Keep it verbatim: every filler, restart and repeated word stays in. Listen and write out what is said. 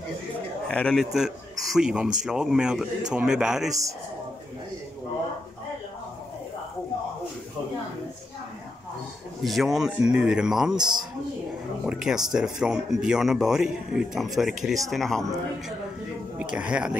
Här är lite skivomslag med Tommy Bergs. Jan Murmans orkester från Björneborg utanför Kristinehamn. Vilka härliga.